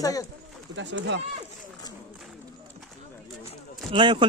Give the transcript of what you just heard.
ल यो।